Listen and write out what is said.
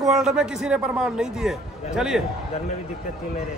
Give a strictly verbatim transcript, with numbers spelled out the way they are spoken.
World में किसी ने प्रमाण नहीं दिए। चलिए, घर में भी दिक्कत थी मेरे।